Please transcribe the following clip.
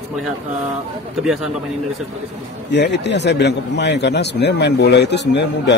Melihat kebiasaan pemain Indonesia seperti itu. Ya, itu yang saya bilang ke pemain, karena sebenarnya main bola itu sebenarnya mudah.